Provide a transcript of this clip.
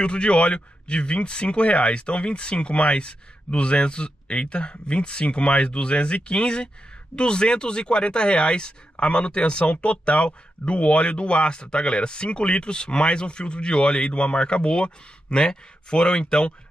Filtro de óleo de R$ 25. Então 25 mais 200, eita, 25 mais 215, R$ 240 a manutenção total do óleo do Astra, tá, galera? 5 litros mais um filtro de óleo aí de uma marca boa, né? Foram então